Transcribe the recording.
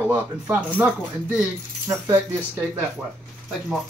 Up and find a knuckle and dig and affect the escape that way. Thank you, Mark.